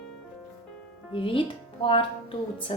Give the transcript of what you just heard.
Від Part 2 це.